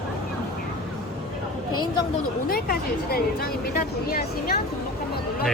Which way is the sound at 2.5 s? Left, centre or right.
Left.